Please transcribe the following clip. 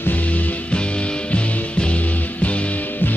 (no speech)